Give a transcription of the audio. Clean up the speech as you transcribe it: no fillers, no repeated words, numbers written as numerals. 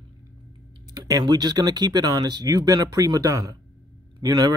And we're just going to keep it honest. You've been a prima donna. You know,